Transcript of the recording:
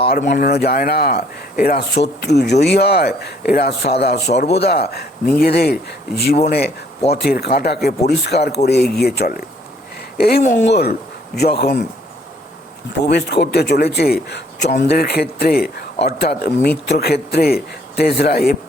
হার মানানো যায় না। এরা শত্রু জয়ী হয়। এরা সদা সর্বদা নিজেদের জীবনে পথের কাঁটাকে পরিষ্কার করে এগিয়ে চলে। এই মঙ্গল যখন প্রবেশ করতে চলেছে চন্দ্রের ক্ষেত্রে, অর্থাৎ মিত্র ক্ষেত্রে, 3রা।